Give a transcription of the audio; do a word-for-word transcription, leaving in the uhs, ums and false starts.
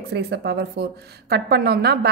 X raise power four. Cut பண்ணோம்னா.